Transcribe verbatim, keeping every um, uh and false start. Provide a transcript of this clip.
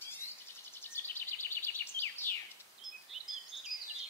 (no speech)